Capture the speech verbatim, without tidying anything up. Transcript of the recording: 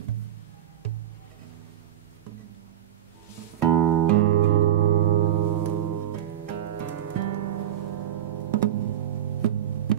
(no speech)